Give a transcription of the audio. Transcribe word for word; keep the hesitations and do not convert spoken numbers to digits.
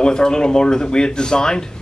With our little motor that we had designed.